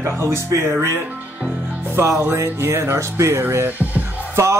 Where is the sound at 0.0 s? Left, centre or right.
Right.